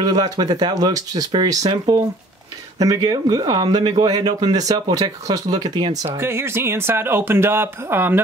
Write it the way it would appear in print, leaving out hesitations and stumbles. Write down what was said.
Really like the way that that looks, just very simple. Let me go ahead and open this up. We'll take a closer look at the inside. Okay, here's the inside opened up.